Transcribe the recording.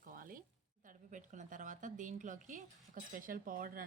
తడిపి పెట్టుకున్న తర్వాత దీంట్లోకి ఒక స్పెషల్ పౌడర్.